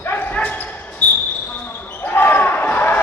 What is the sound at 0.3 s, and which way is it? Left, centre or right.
Basketball bounce, left.